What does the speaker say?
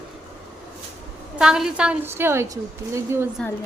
चांगली चांगलीच ठेवायची होती, लय दिवस झाले.